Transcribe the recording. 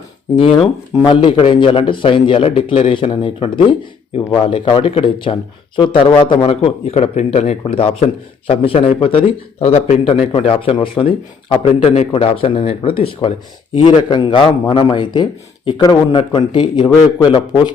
నేను మళ్ళీ ఇక్కడ ఏం చేయాలంటే సైన్ చేయాలి, డిక్లరేషన్ అనేటువంటిది ఇవ్వాలి కాబట్టి ఇక్కడ ఇచ్చాను. సో తర్వాత మనకు ఇక్కడ ప్రింట్ అనేటువంటిది ఆప్షన్ సబ్మిషన్ అయిపోతుంది. తర్వాత ప్రింట్ అనేటువంటి ఆప్షన్ వస్తుంది. ఆ ప్రింట్ అనేటువంటి ఆప్షన్ అనేటువంటి తీసుకోవాలి. ఈ రకంగా మనమైతే ఇక్కడ ఉన్నటువంటి 21,000 పోస్ట్.